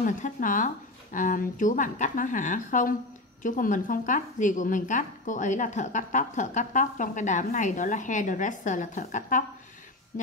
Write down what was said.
Mình thích nó. À, chú bạn cắt nó hả? Không, chú của mình không cắt, dì của mình cắt. Cô ấy là thợ cắt tóc. Thợ cắt tóc trong cái đám này đó là hairdresser, là thợ cắt tóc.